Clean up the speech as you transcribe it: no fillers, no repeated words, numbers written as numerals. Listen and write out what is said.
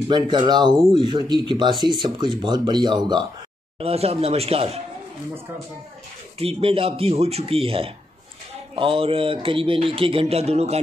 Treatment कर रहा हूँ, ईश्वर की कृपा से सब कुछ बहुत बढ़िया होगा। शर्मा साहब नमस्कार। नमस्कार सर। ट्रीटमेंट आपकी हो चुकी है और करीबन एक एक घंटा दोनों कान।